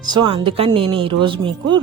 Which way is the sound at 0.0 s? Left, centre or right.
Centre.